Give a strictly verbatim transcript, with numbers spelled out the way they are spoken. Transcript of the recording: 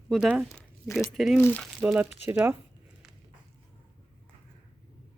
Bu da göstereyim, dolap içi raf.